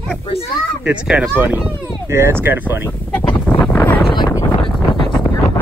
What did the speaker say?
It's kind of funny. Yeah, it's kind of funny.